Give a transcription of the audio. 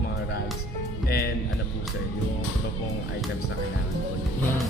Mga rags, and ano po sir, yung iba pong items na kailangan po.